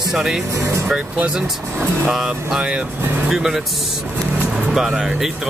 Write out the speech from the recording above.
Sunny, very pleasant. I am a few minutes, about an eighth of